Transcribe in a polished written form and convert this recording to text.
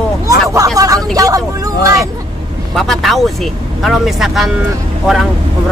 Takutnya Bapak langsung jawab seperti gitu. Duluan. Bapak tahu sih, kalau misalkan orang.